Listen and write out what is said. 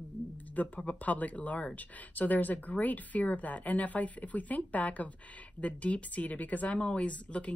the public at large. So there's a great fear of that. And if we think back of the deep-seated, because I'm always looking